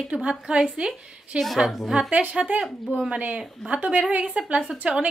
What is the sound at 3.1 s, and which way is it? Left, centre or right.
A woman's voice, right.